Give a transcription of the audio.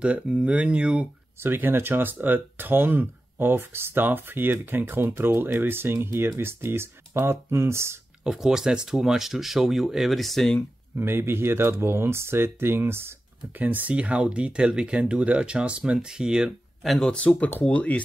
the menu. So we can adjust a ton of stuff here. We can control everything here with these buttons. Of course, that's too much to show you everything. Maybe here the advanced settings. You can see how detailed we can do the adjustment here. And what's super cool is